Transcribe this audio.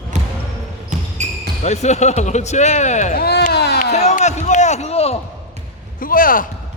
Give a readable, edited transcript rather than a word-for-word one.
나이스. 그렇지. 태영아, 그거야, 그거. 그거야.